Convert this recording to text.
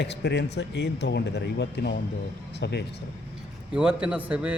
Experience ಏನು ತೊಗೊಂಡಿದ್ದಾರೆ ಇವತ್ತಿನ ಒಂದು ಸಭೆಯಲ್ಲಿ ಸರ್? ಇವತ್ತಿನ ಸಭೆ.